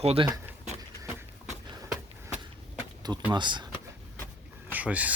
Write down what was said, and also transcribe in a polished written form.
Сходи. Тут у нас щось.